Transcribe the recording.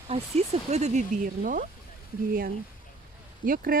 Así se puede vivir, ¿no? Bien. Yo creo.